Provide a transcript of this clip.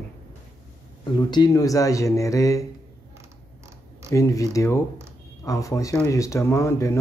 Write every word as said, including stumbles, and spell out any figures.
L'outil nous a généré une vidéo en fonction justement de